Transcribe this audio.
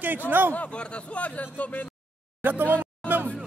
Quente, não? Não, agora tá suave, já tomei. Já tomou mesmo.